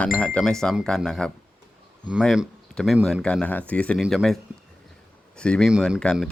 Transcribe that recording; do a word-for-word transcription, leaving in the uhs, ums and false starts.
นะฮะจะไม่ซ้ำกันนะครับ ไม่จะไม่เหมือนกันนะฮะสีสนิมจะไม่ สีไม่เหมือนกัน